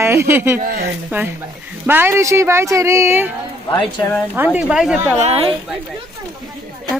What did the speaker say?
Bye bye Rishi, bye Cherry. Bye Charan. Aunty bye చెప్తావా?